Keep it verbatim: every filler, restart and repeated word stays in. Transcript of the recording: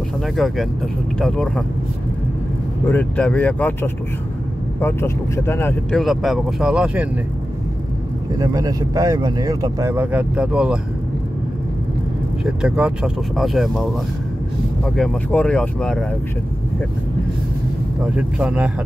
Tuossa näkökentässä, sitä turha yrittää viedä katsastus, katsastuksia. Tänään sitten iltapäivä, kun saa lasin, niin siinä menee se päivä, niin iltapäivällä käyttää tuolla sitten katsastusasemalla hakemassa korjausmääräyksen. Tai sitten saa nähdä.